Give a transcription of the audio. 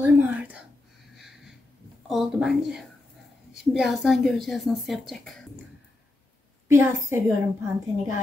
Ağrıdı. Oldu bence. Şimdi birazdan göreceğiz nasıl yapacak. Biraz seviyorum Pantene'i galiba.